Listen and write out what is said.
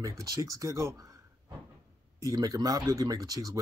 Make the cheeks giggle. You can make her mouth giggle, you can make the cheeks wiggle.